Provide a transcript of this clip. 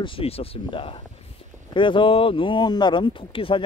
수 있었습니다. 그래서 눈 오는 날은 토끼 사냥.